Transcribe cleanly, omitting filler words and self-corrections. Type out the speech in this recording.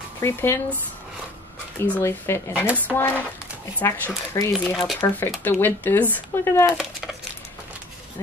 Three pins easily fit in this one. It's actually crazy how perfect the width is. Look at that.